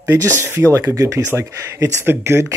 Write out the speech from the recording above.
They just feel like a good piece. Like it's the good